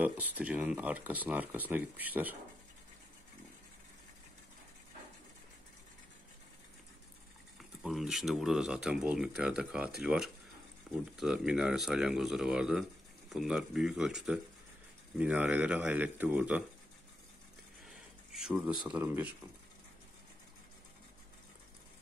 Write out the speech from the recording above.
Isıtıcının arkasına arkasına gitmişler. Onun dışında burada da zaten bol miktarda katil var. Burada da minare salyangozları vardı. Bunlar büyük ölçüde minareleri halletti burada. Şurada sanırım bir